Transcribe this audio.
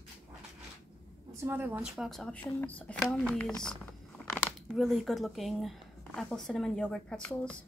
Some other lunchbox options. I found these really good looking apple cinnamon yogurt pretzels.